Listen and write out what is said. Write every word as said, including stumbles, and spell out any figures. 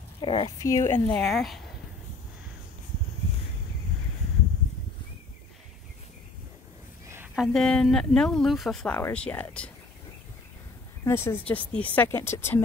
There are a few in there. And then no loofah flowers yet. And this is just the second tomato.